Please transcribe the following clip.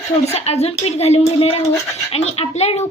थोडंसं अजून पीठ घालून घेणार आहोत आणि आपला.